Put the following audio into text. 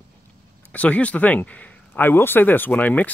So here's the thing. I will say this, when I mix